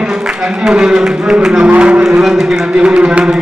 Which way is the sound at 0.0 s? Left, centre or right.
Centre.